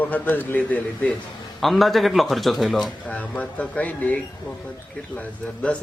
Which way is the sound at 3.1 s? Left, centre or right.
Centre.